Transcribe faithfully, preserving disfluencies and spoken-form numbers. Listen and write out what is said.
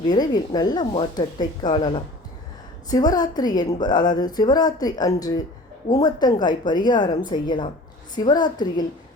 விரைவில் நல்ல மாற்றத்தை காணலாம். சிவராத்திரி என்ப அதாவது சிவராத்திரி அன்று ஊமத்தங்காய் பரிகாரம் செய்யலாம். சிவராத்திரியில்.